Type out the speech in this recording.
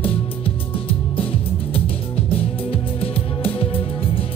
(no speech)